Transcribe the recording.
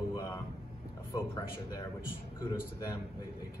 Faux pressure there, which kudos to them. They